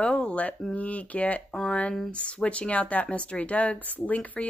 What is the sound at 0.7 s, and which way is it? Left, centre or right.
A woman's voice, left.